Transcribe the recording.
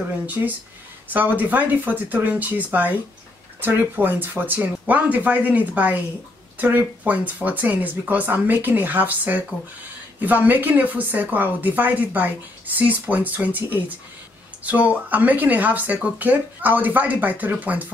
Inches. So I will divide the 43 inches by 3.14. Why I'm dividing it by 3.14 is because I'm making a half circle. If I'm making a full circle, I will divide it by 6.28. So I'm making a half circle cape. I will divide it by 3.14.